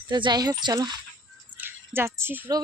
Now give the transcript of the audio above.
তো যাই হোক, চলো যাচ্ছি।